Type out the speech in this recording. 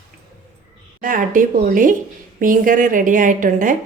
അടിപൊളി മീൻകറി റെഡിയായിട്ടുണ്ട്.